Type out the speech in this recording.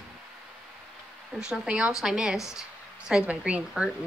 There's nothing else I missed besides my green curtain.